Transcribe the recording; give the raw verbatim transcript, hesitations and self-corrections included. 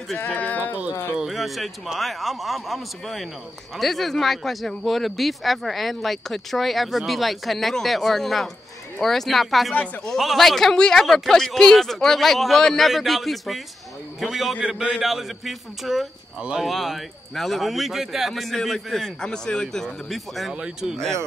Fuck all the trolls. We gonna say to my, I, I'm, I'm, I'm a civilian though. This is my question: Will the beef ever end? Like, could Troy ever be like connected or no? Or it's not possible? Hold on, Like, can we ever push on, can we a, peace or like will it never be peaceful? Can we all get a billion dollars a piece from Troy? oh, I love you, all right. Now look, when we get that, I'm gonna say it like this. I'm gonna say it like this. The beef will end. I love you too.